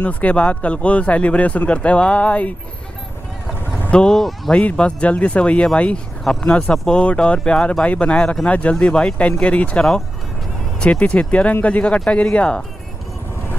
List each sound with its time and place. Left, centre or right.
0.0 s speech: left
4.1 s speech: centre
4.5 s speech: centre